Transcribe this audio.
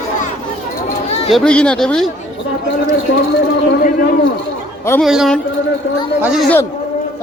টেবরি কি না টেবরি? আরে মুই হাসি দিছেন।